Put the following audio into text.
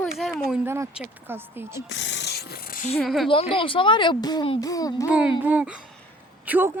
Koysaydım oyundan atacaktı kastığı için. Klon da olsa var ya bum bum bum. Bum bum. Çok.